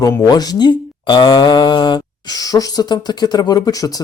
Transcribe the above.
Спроможні? А що ж це там таке треба робити, що це?